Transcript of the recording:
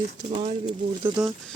Var ve burada da.